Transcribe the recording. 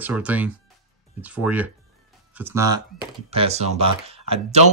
Sort of thing, it's for you. If it's not, you pass it on by. I don't